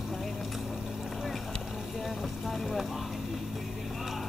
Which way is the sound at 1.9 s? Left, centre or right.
Centre.